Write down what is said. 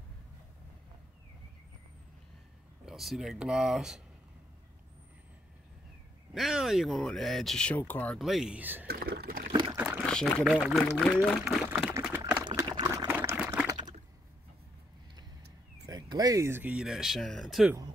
Y'all see that gloss? Now you're going to add your Shokar glaze. Shake it up really well. That glaze give you that shine too.